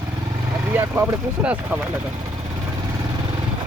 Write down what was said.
આ દી આખો આપણે પૂછડા જ ખાવાના હતા.